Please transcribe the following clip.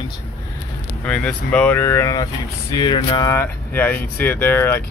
I mean, this motor, I don't know if you can see it or not. Yeah, you can see it there. Like,